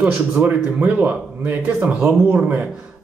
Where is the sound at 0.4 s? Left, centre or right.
Right.